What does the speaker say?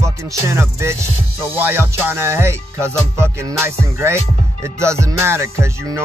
Fucking chin up, bitch. So why y'all tryna hate? Cause I'm fucking nice and great. It doesn't matter, cause you know.